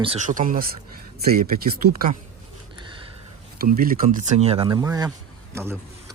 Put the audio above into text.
Що там у нас? Це є п'ятиступка. В автомобілі кондиціонера немає, але